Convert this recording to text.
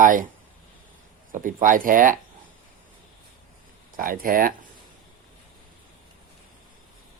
Spitfire แท้ สายแท้